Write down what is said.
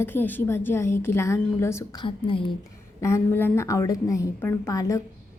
ही अशी भाजी आहे की लहान मुलं खात नाहीत, लहान मुलांना आवडत नाही, पण पालक.